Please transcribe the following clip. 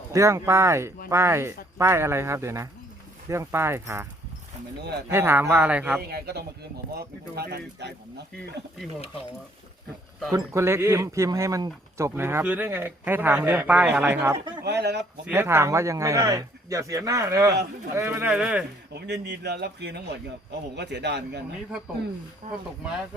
เรื่องป้ายอะไรครับเดี๋ยวนะ เรื่องป้ายค่ะ ผมไม่รู้อะ ให้ถามว่าอะไรครับ ยังไงก็ต้องมาคืนผมเพราะเป็นคุณค่าทางจิตใจผมเนาะ ที่หัวเขาอะ คุณเล็กพิมพ์ให้มันจบหนะครับ คืนได้ไง ให้ถามเรื่องป้ายอะไรครับ ไม่แล้วครับผม ให้ถามว่ายังไง ไม่ได้ อย่าเสียหน้าเนอะเอ้ยไม่ได้เลย ผมยินดีรับคืนทั้งหมดครับเพราะผมก็เสียดายเหมือนกันนะ นี้ถ้าตกม้า